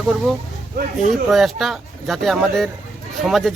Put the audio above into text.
করব এই প্রয়াসটা যাতে আমাদের সমাজে।